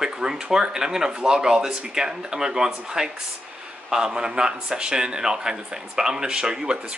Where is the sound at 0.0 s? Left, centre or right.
Centre.